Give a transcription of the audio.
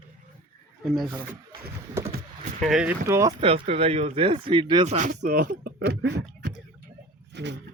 এমনি খারাপ। একটু আস্তে আস্তে যাইও, যে স্পিড রে ছাড়ছো।